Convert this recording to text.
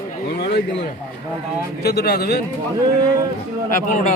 14 টাকা দেবেন? হ্যাঁ, 15 টাকা।